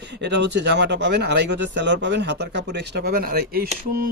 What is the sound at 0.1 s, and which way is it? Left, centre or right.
Speech, right.